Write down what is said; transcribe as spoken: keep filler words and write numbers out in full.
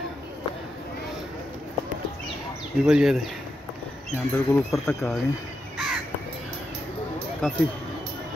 ये ये यहाँ बिल्कुल ऊपर तक आ गए, काफ़ी।